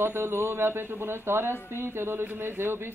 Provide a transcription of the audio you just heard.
Toată lumea pentru bunăstarea Sfintelor lui Dumnezeu.